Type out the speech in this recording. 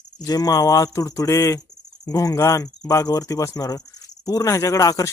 जे मावा, तुडतुडे, घोंगाण बागावरती बसणारं पूर्ण ह्याच्याकडे आकर्षित.